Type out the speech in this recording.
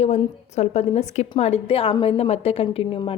ಒಂದು ಸ್ವಲ್ಪ ದಿನ ಸ್ಕಿಪ್ ಮಾಡಿದ್ದೆ, ಆಮೇಲಿಂದ ಮತ್ತೆ ಕಂಟಿನ್ಯೂ ಮಾಡಿದೆ.